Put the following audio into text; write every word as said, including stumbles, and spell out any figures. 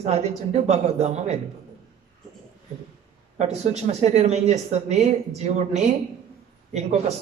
సాధించుంటే భగవద్ధామం వెళ్ళిపోతుంది. కాబట్టి సూక్ష్మ శరీరం ఏం చేస్తుంది? జీవుడిని ఇంకొక.